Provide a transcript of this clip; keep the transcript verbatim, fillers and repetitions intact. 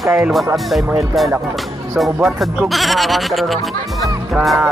Kyle, what's up tayo mo El Kyle ako. So mubuhat sad ko mga kan karon no. Mga.